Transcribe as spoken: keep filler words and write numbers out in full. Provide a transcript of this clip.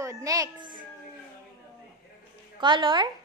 Good. Next. Color?